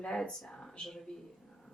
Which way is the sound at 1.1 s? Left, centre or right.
Centre.